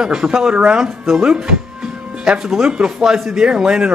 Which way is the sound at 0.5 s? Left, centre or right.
Right.